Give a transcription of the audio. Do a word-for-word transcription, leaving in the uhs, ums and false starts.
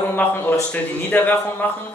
Machen oder still die Niederwerfung machen.